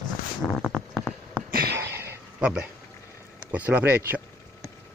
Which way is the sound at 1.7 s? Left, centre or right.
Right.